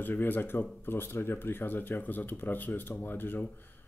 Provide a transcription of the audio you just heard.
Že vie, z akého prostredia prichádzate, ako sa tu pracuje s tou mládežou.